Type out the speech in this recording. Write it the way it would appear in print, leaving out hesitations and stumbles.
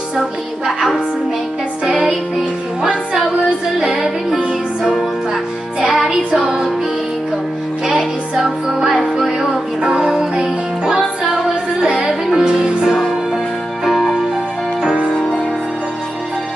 So we were out to make that steady thinking. Once I was 11 years old, my daddy told me, go get yourself a wife or you'll be lonely. Once I was 11 years old.